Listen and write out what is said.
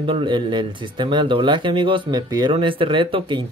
El sistema del doblaje, amigos. Me pidieron este reto que